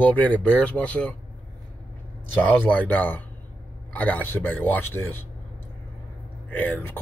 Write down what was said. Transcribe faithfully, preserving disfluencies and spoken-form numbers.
Go up there and embarrass myself. So I was like, nah, I gotta sit back and watch this. And of